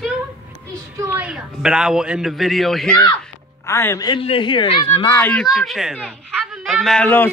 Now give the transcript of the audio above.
Destroy us. But I will end the video here. No! I am ending it here. It's my YouTube channel. Have a Mad Lotus.